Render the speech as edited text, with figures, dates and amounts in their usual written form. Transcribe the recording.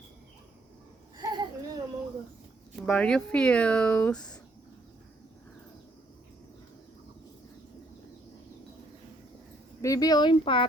Ano nga mangga? Barrio Feels. Baby, oh, yung pot.